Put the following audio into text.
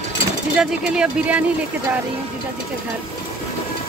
जीजा जी के लिए बिरयानी लेके जा रही हूँ जीजा जी के घर।